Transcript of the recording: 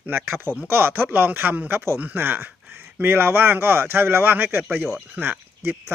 นะครับผมก็ทดลองทำครับผมนะ มีเวลาว่างก็ใช้เวลาว่างให้เกิดประโยชน์นะหยิบ